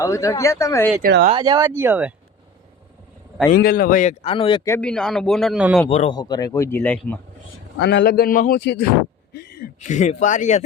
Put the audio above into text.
હવે તો ક્યાં તમે એ ચડાવ, આ જવા દો હવે. આ ઇંગલનો ભાઈ એક આનો એક કેબિન, આનો બોનટનો નો ભરોસો કરે કોઈ દી લાઈફમાં. આના લગ્નમાં શું થયું હતું? પારિયા.